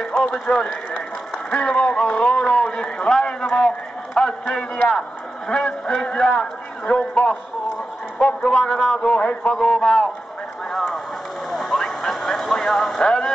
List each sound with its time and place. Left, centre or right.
0.0 s a man's voice: centre
3.5 s a sound: centre
4.3 s a man's voice: centre
8.4 s a man's voice: centre
10.7 s a sound: centre
11.5 s vehicle: centre